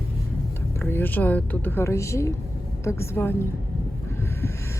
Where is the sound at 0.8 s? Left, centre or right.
Centre.